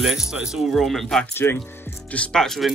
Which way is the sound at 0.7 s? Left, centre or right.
Centre.